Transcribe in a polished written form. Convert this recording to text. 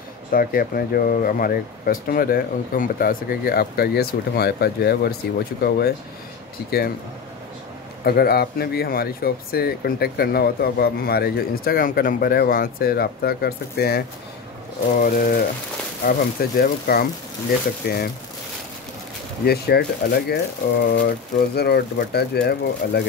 ताकि अपने जो हमारे कस्टमर हैं उनको हम बता सकें कि आपका ये सूट हमारे पास जो है वो रिसीव हो चुका हुआ है। ठीक है, अगर आपने भी हमारी शॉप से कांटेक्ट करना हो तो अब आप हमारे जो इंस्टाग्राम का नंबर है वहाँ से राब्ता कर सकते हैं और आप हमसे जो है वो काम ले सकते हैं। ये शर्ट अलग है और ट्राउज़र और दुपट्टा जो है वो अलग है।